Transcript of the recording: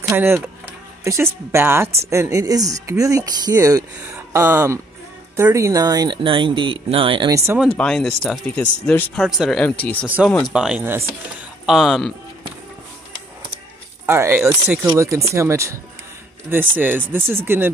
Kind of, it's just bats, and it is really cute. $39.99. I mean, someone's buying this stuff because there's parts that are empty, so someone's buying this. All right, let's take a look and see how much this is. This is going to